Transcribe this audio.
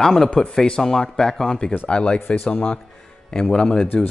I'm going to put face unlock back on because I like face unlock. And what I'm going to do is